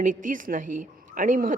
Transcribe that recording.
आणि तीच नाही आणि.